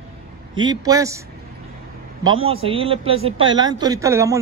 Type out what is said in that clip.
Y pues vamos a seguirle, plebes, ahí para adelante. Ahorita le damos.